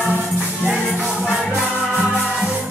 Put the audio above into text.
Queremos bailar.